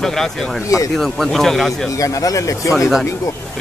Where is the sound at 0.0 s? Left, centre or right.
Centre.